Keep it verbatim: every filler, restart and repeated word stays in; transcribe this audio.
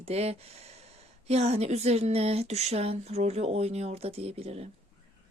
Yani üzerine düşen rolü oynuyor da diyebilirim.